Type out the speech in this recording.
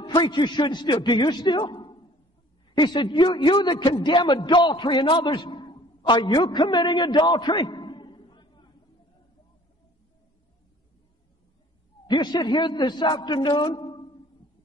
Preach you shouldn't steal. Do you steal? He said, you that condemn adultery in others, are you committing adultery? Do you sit here this afternoon?